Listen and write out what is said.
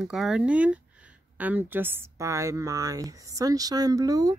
Gardening. I'm just by my Sunshine Blue.